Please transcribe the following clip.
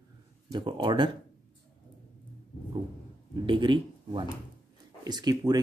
देखो order 2 degree 1, इसकी पूरे।